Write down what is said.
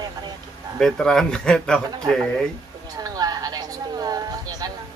Karya kita. Betrand, oke. Seneng lah ada yang support, maksudnya kan.